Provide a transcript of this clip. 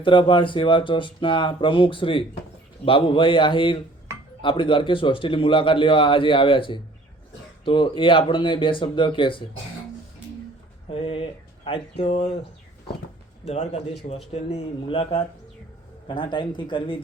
ક્ષેત્રફળ સેવા ટ્રસ્ટના પ્રમુખ શ્રી બાબુભાઈ આહિર આપણી દ્વારકેશ હોસ્ટેલની મુલાકાત લેવા આજે આવ્યા છે, તો એ આપણને બે શબ્દ કહેશે. હવે આજ તો દ્વારકાધીશ હોસ્ટેલની મુલાકાત ઘણા ટાઈમથી કરવી.